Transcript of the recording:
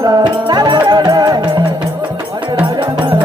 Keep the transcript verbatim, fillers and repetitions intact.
आणि राया.